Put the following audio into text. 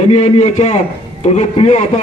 यांनी आणि याच्या तो जो प्रिय होता.